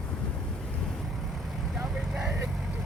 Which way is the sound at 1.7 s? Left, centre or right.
Centre.